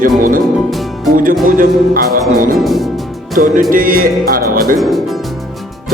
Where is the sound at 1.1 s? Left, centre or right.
Right.